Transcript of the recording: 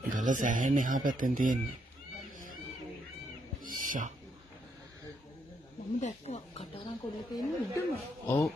ගල සෑහෙන එහා පැත්තෙන් තියෙන්නේ. ෂා. මම දැක්කා කටාරම් කොඩිය තියෙන උඩම. ඔව්.